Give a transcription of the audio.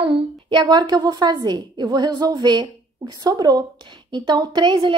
1. E agora o que eu vou fazer? Eu vou resolver o que sobrou. Então, 3